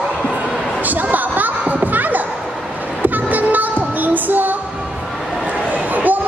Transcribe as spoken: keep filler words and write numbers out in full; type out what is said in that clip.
熊宝宝不怕了，他跟猫头鹰说：“我。”